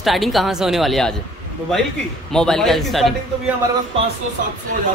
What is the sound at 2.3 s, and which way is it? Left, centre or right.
Speech, centre.